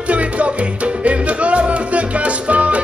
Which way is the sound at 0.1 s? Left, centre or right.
Right.